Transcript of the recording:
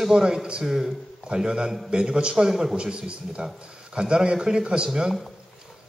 실버라이트 관련한 메뉴가 추가된 걸 보실 수 있습니다. 간단하게 클릭하시면